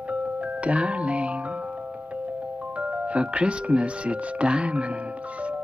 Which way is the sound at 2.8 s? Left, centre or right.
Right.